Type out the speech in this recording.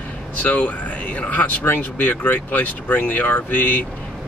So, you know, Hot Springs would be a great place to bring the RV.